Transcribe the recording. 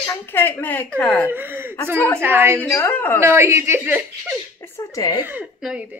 Pancake maker. I taught you all you know. No, you didn't. Yes, I did. No, you didn't.